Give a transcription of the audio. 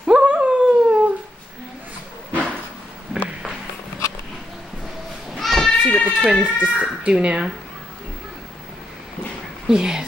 Woohoo! See what the twins just do now. Yes.